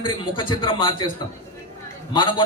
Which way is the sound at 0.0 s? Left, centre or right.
Centre.